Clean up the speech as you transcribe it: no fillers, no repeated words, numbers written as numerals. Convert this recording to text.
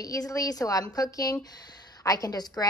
Easily, so I'm cooking, I can just grab.